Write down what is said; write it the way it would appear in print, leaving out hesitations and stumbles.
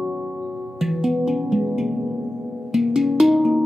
(no speech)